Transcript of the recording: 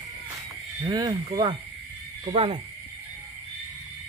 Cô Vàng. Cô Vàng này.